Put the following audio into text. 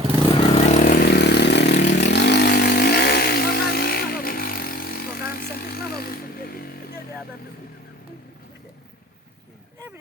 Sokağım sen pişman olursun dedi. Dedi adam. Ne bileyim.